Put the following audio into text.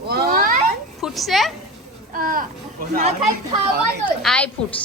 ફૂટશે. ના ખાઈ ખાવાનું. આય ફૂટશે.